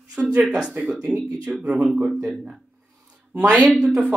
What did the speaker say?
শূদ্রের কাছ থেকেও তিনি কিছু গ্রহণ করতেন না। মায়ের দুটো।